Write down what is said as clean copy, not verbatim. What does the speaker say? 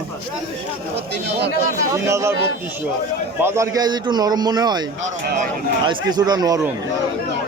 3000 3200। বাজার কি আজ একটু নরম মনে হয়? আজ কিছুটা নরম।